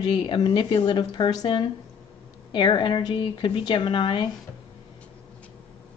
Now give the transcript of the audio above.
A manipulative person, air energy, could be Gemini.